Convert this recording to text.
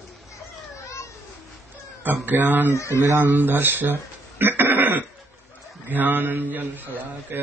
अज्ञानतिमिरान्धस्य ज्ञानाञ्जनशलाकया।